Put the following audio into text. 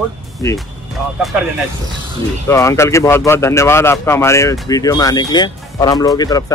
जी कक्कड़ गणेश। जी, तो अंकल की बहुत बहुत धन्यवाद आपका हमारे वीडियो में आने के लिए, और हम लोगों की तरफ से।